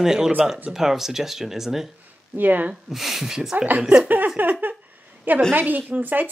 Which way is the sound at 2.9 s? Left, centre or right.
Centre.